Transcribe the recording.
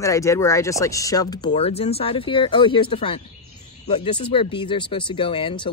That I did where I just like shoved boards inside of here. Oh, here's the front. Look, this is where beads are supposed to go in to